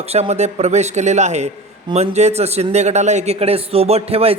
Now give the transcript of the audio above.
पक्षामध्ये प्रवेश केलेला आहे. म्हणजेच शिंदे गटाला एकीकडे सोबत ठेवायचं.